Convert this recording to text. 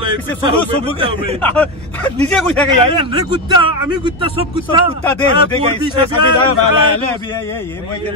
পিছে চবু চবু নিজে কৈ থাকে ইয়াৰ। কুত্তা, আমি কুত্তা, চব কুত্তা। চব কুত্তা দে, দে গাইছ। মই।